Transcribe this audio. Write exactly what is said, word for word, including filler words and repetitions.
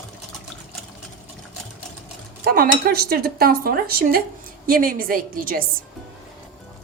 Tamamen karıştırdıktan sonra şimdi yemeğimize ekleyeceğiz.